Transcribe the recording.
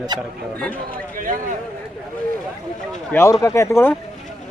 ಹೇಳ್ತಾರೆ ಕೇಳೋಣ. ಯಾವ ಕಾಕ ಎತ್ತುಗಳು?